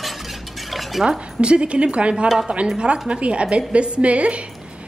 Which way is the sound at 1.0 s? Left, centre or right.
Centre.